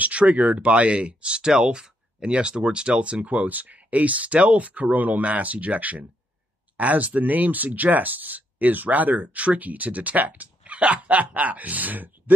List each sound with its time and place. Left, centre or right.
0.0 s speech: right
3.0 s speech: right
4.9 s speech: right
5.2 s speech: right
10.6 s speech: right